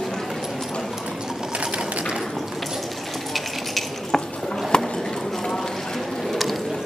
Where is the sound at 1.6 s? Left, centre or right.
Right.